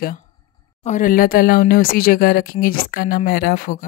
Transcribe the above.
और अल्लाह ताला उन्हें उसी जगह रखेंगे जिसका नाम एराफ होगा।